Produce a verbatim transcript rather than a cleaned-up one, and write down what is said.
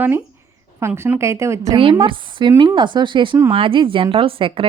ఫంక్షన్కి అయితే dreamers swimming association మాజీ జనరల్ సెక్రటరీ.